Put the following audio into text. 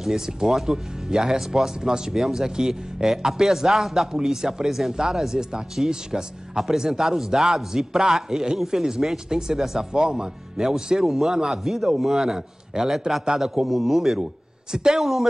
Nesse ponto, e a resposta que nós tivemos é que, apesar da polícia apresentar as estatísticas, apresentar os dados, e infelizmente tem que ser dessa forma, né, o ser humano, a vida humana, ela é tratada como um número. Se tem um número